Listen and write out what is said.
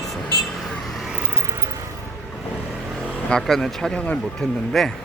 아까는 촬영을 못했는데.